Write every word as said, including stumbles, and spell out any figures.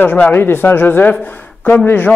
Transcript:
Marie, des Saint Joseph, comme les gens.